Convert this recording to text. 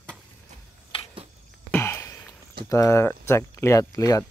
Kita cek, lihat-lihat.